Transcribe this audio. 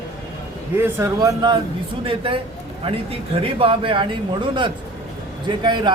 हे सर्वांना दिसून येते आणि ती खरी बाब आहे. आणि म्हणूनच जे काही.